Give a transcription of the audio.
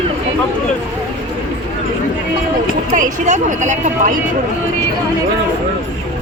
ওপরটা এসে দেওয়া যাবে, তাহলে একটা বাইক ধরবো।